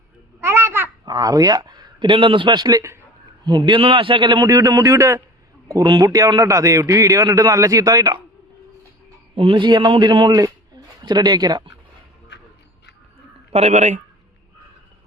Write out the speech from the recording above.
അറിയാ. പിന്നെ എന്താ സ്പെഷ്യല്? മുടിയൊന്നും നാശാക്കല്ലേ. മുടി വിട്ട്, മുടി വിട്ട്. കുറുമ്പുട്ടിയാവണ്ട കേട്ടോ. ദേവട്ടി വീഡിയോ കണ്ടിട്ട് നല്ല ചീത്തായിട്ടോ. ഒന്നും ചെയ്യണ്ട, മുടിയുടെ മുകളിൽ റെഡിയാക്കി തരാം. പറയ് പറയ്.